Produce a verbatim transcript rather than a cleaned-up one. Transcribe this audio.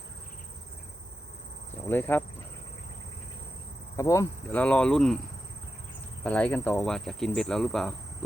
เดี๋ยวเลยครับ ครับผม เดี๋ยวเรารอรุ่น ปลาไหลกันต่อว่าจะกินเบ็ดเราหรือเปล่า